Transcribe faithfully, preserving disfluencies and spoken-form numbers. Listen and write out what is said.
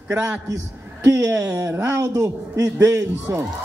Craques, que é Heraldo e Davidson.